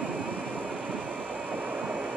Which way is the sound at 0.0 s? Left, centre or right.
Right.